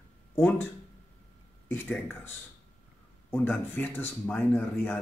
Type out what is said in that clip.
Und ich denke es. Und dann wird es meine Realität.